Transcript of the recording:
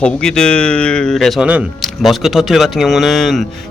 거북이들에서는 musk turtle 같은 경우는